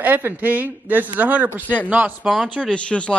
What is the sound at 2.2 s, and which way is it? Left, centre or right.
Speech, centre.